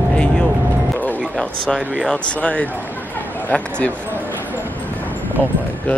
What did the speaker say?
Hey yo. Oh, we outside, we outside. Active. Oh my god.